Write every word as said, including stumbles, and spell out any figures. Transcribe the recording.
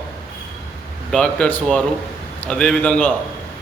Doctors వారు, అదేవిధంగా.